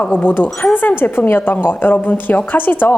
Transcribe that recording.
모두 한샘 제품이었던 거 여러분 기억하시죠?